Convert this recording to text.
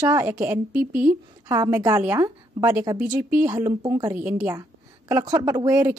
Ïa ka NPP ha Meghalaya bad ïa ka BJP ha lympung ka ri India. Ka la khot bad wer ïa